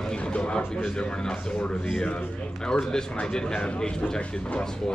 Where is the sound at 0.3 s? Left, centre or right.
Left.